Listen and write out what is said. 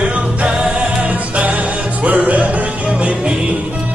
Dance, dance, wherever you may be.